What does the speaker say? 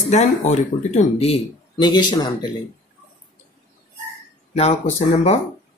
Than or equal to 20. Negation I am telling. Now question number